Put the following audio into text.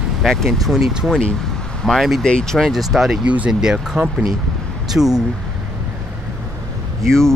Back in 2020, Miami-Dade Transit started using their company to use.